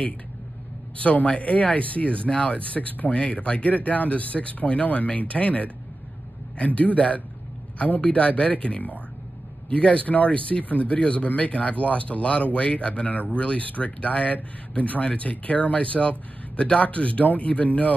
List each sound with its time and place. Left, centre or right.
0.9 s speech: left